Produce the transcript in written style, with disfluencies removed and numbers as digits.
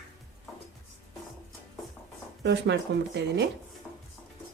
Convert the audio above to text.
Roast ಮಾಡ್ಕೊಂಡ್ಬಿಡ್ತಾ ಇದ್ದೀನಿ.